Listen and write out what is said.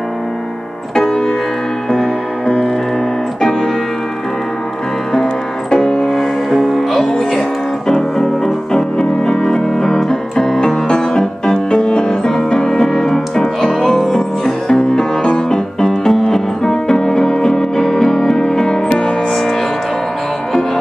Oh yeah. Oh yeah. Still don't know what